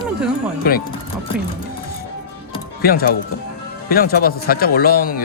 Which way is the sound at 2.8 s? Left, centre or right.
Left.